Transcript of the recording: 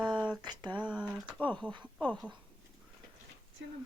Так. Ого, ого. Ціни.